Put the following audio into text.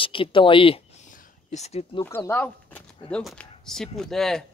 Que estão aí inscritos no canal, entendeu? Se puder.